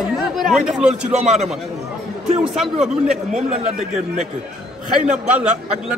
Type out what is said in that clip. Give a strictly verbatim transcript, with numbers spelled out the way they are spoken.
Mooy def loolu ci doomu aadama. Teewul champion bi mu nekk moom la Lac de Guiers nekk. Xëy na Balla ak Lac.